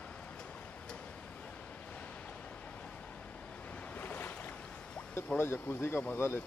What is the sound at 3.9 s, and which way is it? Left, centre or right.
Boat, left.